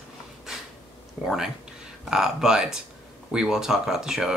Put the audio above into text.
Warning. But we will talk about the show.